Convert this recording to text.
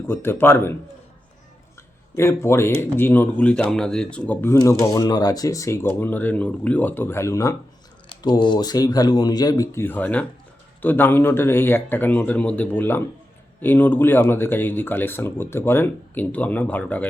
করতে পারবেন। এরপরে যে নোটগুলিতে আপনাদের বিভিন্ন গভর্নর আছে, সেই গভর্নরের নোটগুলি অত ভ্যালু না, তো সেই ভ্যালু অনুযায়ী বিক্রি হয় না। তো দামি নোটের এই 1 টাকার নোটের মধ্যে বললাম, এই নোটগুলি আপনাদের কাছে যদি কালেকশান করতে পারেন কিন্তু আপনার ভালো টাকায়।